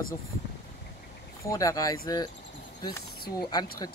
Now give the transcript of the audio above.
Also vor der Reise bis zu Antritt.